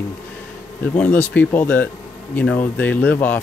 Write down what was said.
Is one of those people that, you know, they live off.